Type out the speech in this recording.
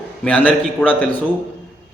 మీ అందరికీ కూడా తెలుసు.